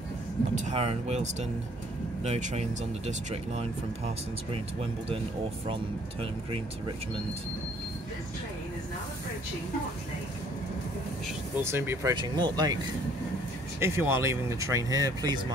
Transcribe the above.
Up to Harrow and Wealdstone. No trains on the district line from Parsons Green to Wimbledon or from Turnham Green to Richmond. This train is now approaching Mortlake. We'll soon be approaching Mortlake. If you are leaving the train here, please